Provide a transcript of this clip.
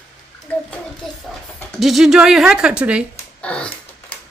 I'm gonna pull this off. Did you enjoy your haircut today?